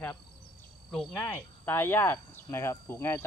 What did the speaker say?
ครับ ปลูกง่ายตายยากนะครับ ปลูกง่าย